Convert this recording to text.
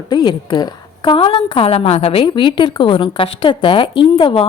இருக்கு. காலங்காலமாகவே வீட்டிற்கு வரும் கஷ்டத்தை இந்த